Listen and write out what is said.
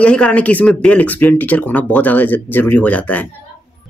यही कारण है कि इसमें well experience teacher को होना बहुत ज़्यादा जरूरी हो जाता है।